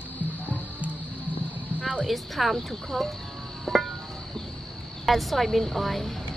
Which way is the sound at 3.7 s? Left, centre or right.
Centre.